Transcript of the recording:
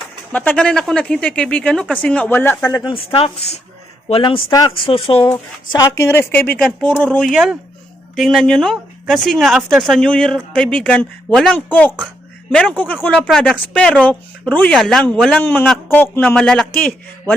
Matagal na ako naghintay, kaibigan, no, kasi nga wala talagang stocks. Walang stocks. So sa aking ref, kaibigan, puro Royal. Tingnan nyo, no? Kasi nga after sa New Year, kaibigan, walang Coke. Meron Coca-Cola products pero Royal lang. Walang mga Coke na malalaki.